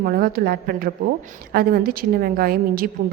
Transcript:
மிளகாத்தூள் ஆட் பண்ணுறப்போ அது வந்து சின்ன வெங்காயம், இஞ்சி பூண்டு.